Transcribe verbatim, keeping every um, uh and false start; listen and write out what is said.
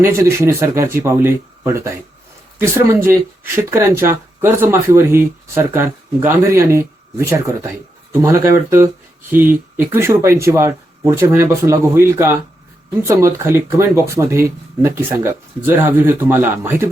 करण्याच्या दिशेने सरकारची पावले पडत आहेत. तिसरं म्हणजे शेतकऱ्यांच्या कर्जमाफीवरही सरकार गांभीर्याने विचार करत आहे. तुम्हाला काय वाटतं, ही एकवीसशे रुपयांची वाढ पुढच्या महिन्यापासून लागू होईल का? तुमचं मत खाली कमेंट बॉक्समध्ये नक्की सांगा. जर हा व्हिडिओ तुम्हाला माहिती.